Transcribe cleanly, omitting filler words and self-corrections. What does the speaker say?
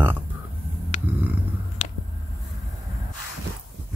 Up.